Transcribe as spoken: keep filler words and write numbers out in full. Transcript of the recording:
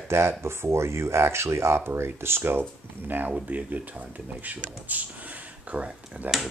That before you actually operate the scope. Now would be a good time to make sure that's correct and that